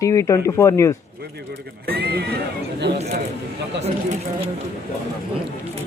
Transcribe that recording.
TV 24 news.